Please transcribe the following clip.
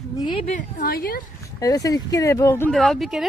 Niye bir? Hayır. Evet, sen iki kere ebe oldun. Delal bir kere.